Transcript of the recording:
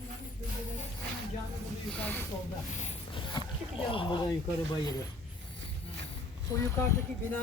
Hemen cami burada yukarıda solda. Çıkacağız buradan yukarı bayırı. O yukarıdaki bina.